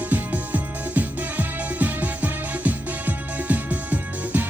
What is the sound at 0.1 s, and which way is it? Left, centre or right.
Music, right.